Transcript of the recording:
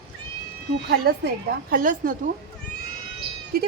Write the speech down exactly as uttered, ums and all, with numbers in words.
तू खाल्लंस ना एकदा? खाल्लंस ना तू? किती?